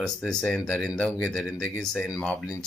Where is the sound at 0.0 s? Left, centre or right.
Centre.